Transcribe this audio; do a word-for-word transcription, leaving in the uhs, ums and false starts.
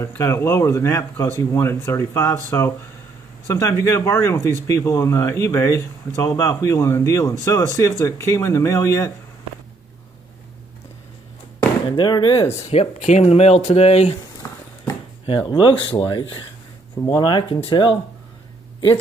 Cut it lower than that because he wanted thirty-five. So sometimes you get a bargain with these people on uh, eBay. It's all about wheeling and dealing. So let's see if it came in the mail yet. And there it is. Yep, came in the mail today. And it looks like, from what I can tell, it's